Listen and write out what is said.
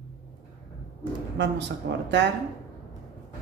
Vamos a cortar.